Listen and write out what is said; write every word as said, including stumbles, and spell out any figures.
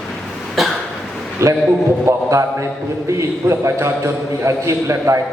และผู้ประกอบการในพื้นที่เพื่อประชาชนมีอาชีพและราย